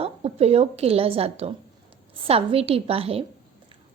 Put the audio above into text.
उपयोग केला जातो. सहावी टीप आहे.